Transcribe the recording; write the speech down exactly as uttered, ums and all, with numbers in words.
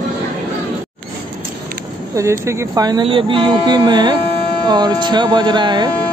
तो जैसे कि फाइनली अभी यूपी में है और छः बज रहा है।